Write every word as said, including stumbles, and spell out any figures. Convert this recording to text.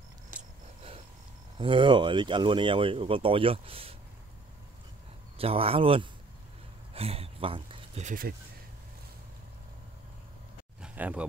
Rồi, lịch ăn luôn anh em ơi, con to chưa? Chào á luôn. Vàng, phê phê phê. Em vừa.